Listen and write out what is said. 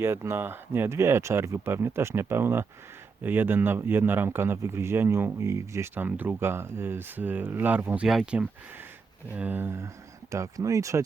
Jedna, nie, dwie czerwiu pewnie, też niepełne. Jedna ramka na wygryzieniu i gdzieś tam druga z larwą, z jajkiem. Tak, no i trzecia.